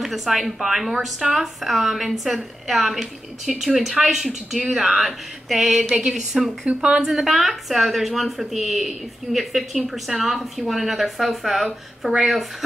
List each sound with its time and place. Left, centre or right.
0.0 s speech: centre
6.8 s speech: centre
7.1 s speech: centre